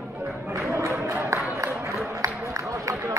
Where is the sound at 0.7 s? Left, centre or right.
Right.